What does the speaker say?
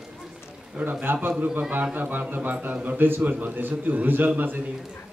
एउटा व्यापक रूपमा वार्ता वार्ता वार्ता गर्दैछु भन्दैछ, त्यो हुइजलमा चाहिँ नि।